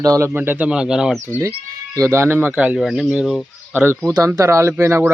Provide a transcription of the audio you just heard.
Development అయితే మనకు కనబడుతుంది. ఇక దానిమ్మకాయలు చూడండి మీరు, ఆ రోజు పూత అంతా రాలిపోయినా కూడా.